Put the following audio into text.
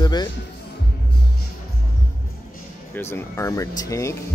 Exhibit. Here's an armored tank.